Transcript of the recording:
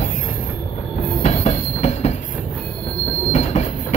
(no speech)